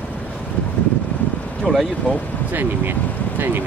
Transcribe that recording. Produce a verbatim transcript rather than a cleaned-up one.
就来一头，在里面，在里面。